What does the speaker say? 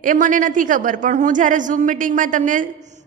એ મને નથી ખબર, પણ હું જ્યારે ઝૂમ મિટિંગમાં તમને